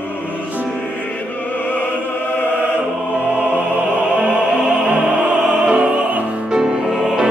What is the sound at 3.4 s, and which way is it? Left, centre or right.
Music, right.